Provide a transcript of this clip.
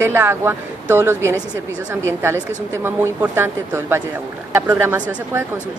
El agua, todos los bienes y servicios ambientales, que es un tema muy importante en todo el Valle de Aburrá. La programación se puede consultar.